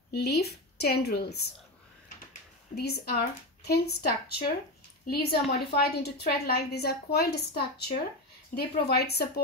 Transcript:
Leaf tendrils. These are thin structure. Leaves are modified into thread-like. These are coiled structure. They provide support.